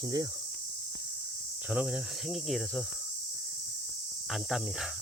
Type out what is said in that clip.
근데요, 저는 그냥 생긴 게 이래서 안 땁니다.